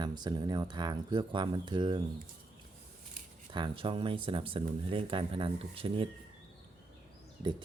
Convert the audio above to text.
นำเสนอแนวทางเพื่อความบันเทิง ทางช่องไม่สนับสนุนให้เล่นการพนันทุกชนิด เด็ก